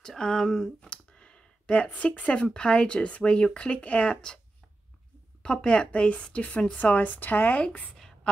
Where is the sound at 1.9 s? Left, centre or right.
Left.